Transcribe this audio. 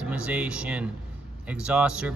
Optimization, exhaust.